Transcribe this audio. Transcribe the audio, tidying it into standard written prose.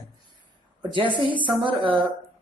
और जैसे ही समर